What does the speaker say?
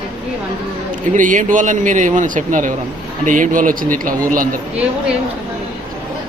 ఎక్కి వంట. ఇప్పుడు ఏంటి వల్ల మీరు ఏమైనా చెప్పినారు ఎవరన్నా? అంటే ఏంటి వల్ల వచ్చింది ఇట్లా ఊర్లో అందరు? ఏ ఊరు ఏం చెప్పలేదు.